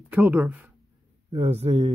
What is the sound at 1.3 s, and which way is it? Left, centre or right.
Speech, right.